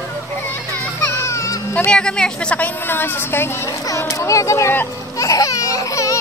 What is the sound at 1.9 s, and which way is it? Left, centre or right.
Speech, centre.